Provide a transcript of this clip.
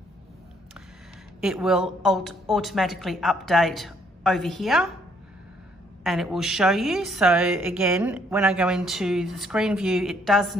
It will automatically update over here and it will show you. So again, when I go into the screen view, it does